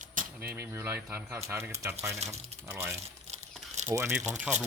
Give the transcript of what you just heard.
อันนี้ไม่มีเวลาทานข้าวเช้านี่ก็จัดไปนะครับ อร่อย โอ้อันนี้ของชอบ